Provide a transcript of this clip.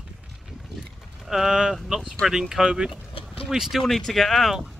Not spreading COVID, but we still need to get out.